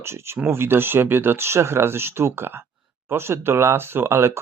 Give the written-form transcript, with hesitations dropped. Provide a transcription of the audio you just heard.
Mówi do siebie: do trzech razy sztuka. Poszedł do lasu, ale.